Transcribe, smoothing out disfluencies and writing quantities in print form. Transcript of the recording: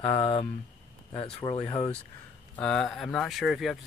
That swirly hose. I'm not sure if you have to